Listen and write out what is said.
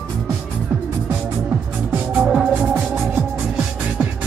(no speech)